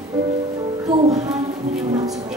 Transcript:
Tuhan punya maksud.